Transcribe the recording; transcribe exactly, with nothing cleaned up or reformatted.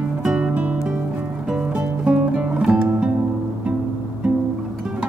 (no speech)